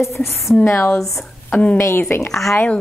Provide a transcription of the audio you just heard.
This smells amazing. I